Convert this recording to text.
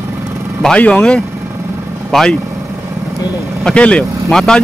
भाई होंगे? भाई अकेले हो? माता।